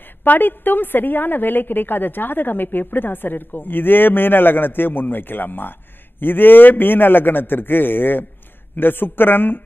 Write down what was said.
படித்தும் சரியான வேலை கிடைக்காத ஜாதக அமைப்பு எப்படிதான் சார் இருக்கும்? இதே மீன லக்னத்தையே முன்வைக்கலாமா? இதே மீன லக்னத்திற்கு இந்த சுக்கிரன்